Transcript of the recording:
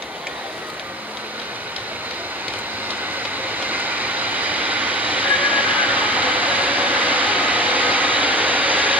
(no speech)